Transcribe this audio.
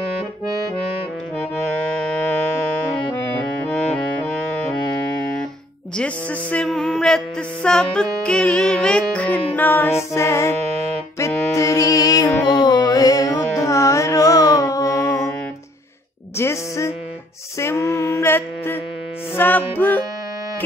जिस सिमरत सब किलविख नासै, पितरी होए उधारो। जिस सिमरत सब।